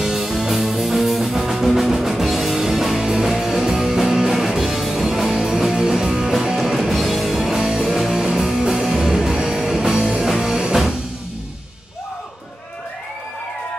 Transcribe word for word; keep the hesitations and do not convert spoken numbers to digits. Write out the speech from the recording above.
(no speech)